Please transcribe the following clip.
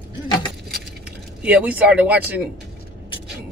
Yeah, we started watching.